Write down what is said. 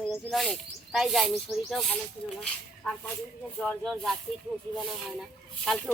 হয়ে গেছিলো অনেক, তাই যাইনি, শরীরটাও ভালো ছিল না। আর কদিন থেকে জ্বর জ্বর যাচ্ছে, একটু ওষুধ আনা হয় না। কালকে।